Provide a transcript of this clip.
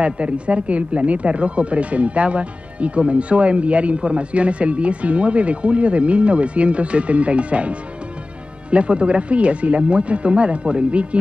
Aterrizar que el planeta rojo presentaba y comenzó a enviar informaciones el 19 de julio de 1976. Las fotografías y las muestras tomadas por el Viking.